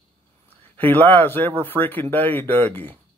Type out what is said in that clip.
He lies every freaking day, Dougie.